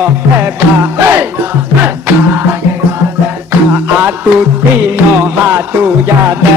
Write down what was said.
Hebat. Atu tino hatu jate.